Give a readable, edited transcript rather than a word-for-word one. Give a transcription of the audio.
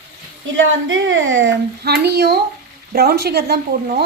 இதில் வந்து ஹனியும் brown sugar தான் போடணும்.